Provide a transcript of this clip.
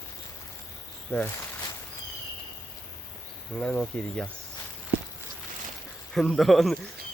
അല്ലേ? ഇങ്ങനെ നോക്കിയിരിക്കാം. എന്തോന്ന്.